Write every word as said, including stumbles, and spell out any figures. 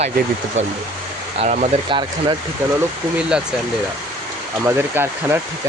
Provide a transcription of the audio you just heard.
লাগিয়ে দিতে পারবো। আর আমাদের কারখানার ঠিকানা হলো কুমিল্লা চান্দিনা। আমাদের কারখানার ঠিকানা।